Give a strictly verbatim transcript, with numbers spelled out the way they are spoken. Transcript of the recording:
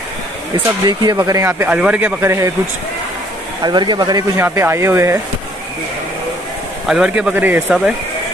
ये सब देखिए बकरे यहाँ पे अलवर के बकरे हैं, कुछ अलवर के बकरे कुछ यहाँ पे आए हुए हैं। अलवर के बकरे ये सब है।